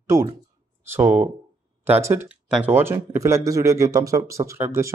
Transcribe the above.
tool. So that's it. Thanks for watching. If you like this video, give thumbs up, subscribe this channel.